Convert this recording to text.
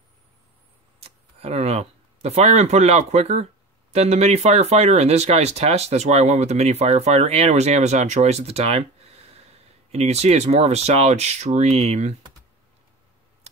I don't know. The Fireman put it out quicker than the Mini Firefighter in this guy's test. That's why I went with the Mini Firefighter, and it was Amazon choice at the time. And you can see it's more of a solid stream.